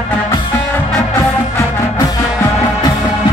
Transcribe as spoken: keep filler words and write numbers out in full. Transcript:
(no speech)